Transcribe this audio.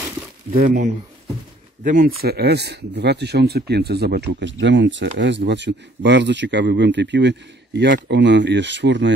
Demon CS 2500. Zobacz, Łukasz, Demon CS 2000. Bardzo ciekawy byłem tej piły, jak ona jest czwórna.